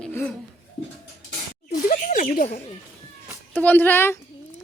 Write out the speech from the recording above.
তো বন্ধুরা।